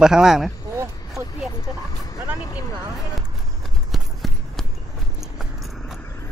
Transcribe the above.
ไปข้างล่างนะ โอ้ เสี่ยง แล้วนั่งริมๆเหรอ?